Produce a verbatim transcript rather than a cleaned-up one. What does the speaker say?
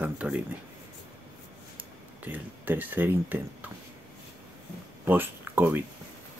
Santorini. Este es el tercer intento post-COVID.